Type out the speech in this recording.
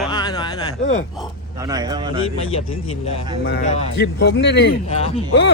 หน่อยหน่อย เออ เอาหน่อยครับ วันนี้มาเหยียบถึงถิ่นเลย มาถิ่นผมนี่นี่ เออ